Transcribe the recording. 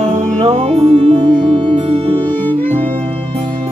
No.